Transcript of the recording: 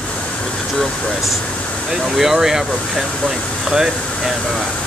With the drill press. Now we already have our pen blank cut, and